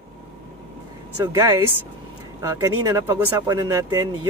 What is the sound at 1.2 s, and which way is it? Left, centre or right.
Speech, centre.